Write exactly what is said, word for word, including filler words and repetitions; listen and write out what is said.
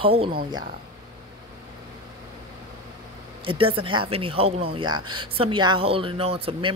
Hold on y'all. It doesn't have any hold on y'all. Some of y'all holding on to memories.